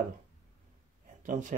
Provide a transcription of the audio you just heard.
Entonces.